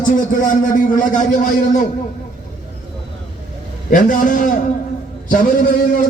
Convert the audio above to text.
വെക്കുവാൻ വേണ്ടിയിട്ടുള്ള കാര്യമായിരുന്നു. എന്താണ് ശബരിമലയിൽ?